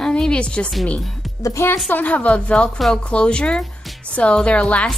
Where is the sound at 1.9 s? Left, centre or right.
Left.